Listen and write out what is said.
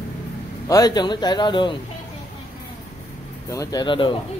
Ơi, chừng nó chạy ra đường. Chừng nó chạy ra đường.